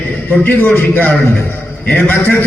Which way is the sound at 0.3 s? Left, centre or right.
Left.